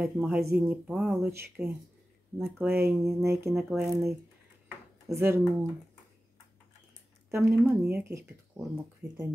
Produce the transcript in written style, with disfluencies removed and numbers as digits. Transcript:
В магазині палочки наклеєні, на які наклеєне зерно. Там нема ніяких підкормок, вітамінів.